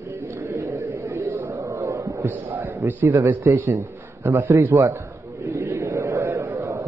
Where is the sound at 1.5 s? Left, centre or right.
Right.